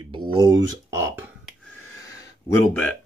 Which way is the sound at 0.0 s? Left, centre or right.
Centre.